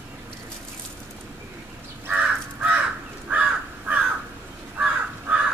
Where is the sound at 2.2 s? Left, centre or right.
Centre.